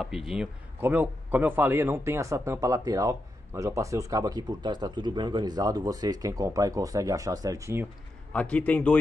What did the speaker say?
Rapidinho. Como eu falei, eu não tenho essa tampa lateral, mas eu passei os cabos aqui por trás, tá tudo bem organizado. Vocês, quem comprar e consegue achar certinho. Aqui tem dois.